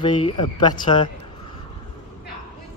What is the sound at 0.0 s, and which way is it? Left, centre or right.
A man's voice, centre.